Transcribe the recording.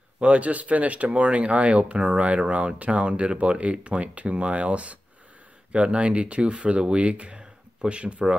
Well, I just finished a morning EyeOpener ride around town, did about 8.2 miles. Got 92 for the week, pushing for